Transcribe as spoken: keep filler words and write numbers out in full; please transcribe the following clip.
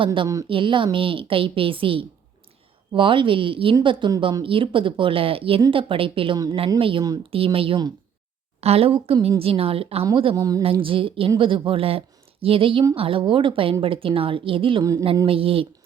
பந்தம் எல்லாமே கைபேசி. வாழ்வில் இன்ப துன்பம் இருப்பது போல எந்த படைப்பிலும் நன்மையும் தீமையும். அளவுக்கு மிஞ்சினால் அமுதமும் நஞ்சு என்பது போல எதையும் அளவோடு பயன்படுத்தினால் எதிலும் நன்மையே.